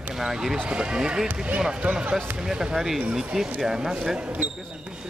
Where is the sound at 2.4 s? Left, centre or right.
Centre.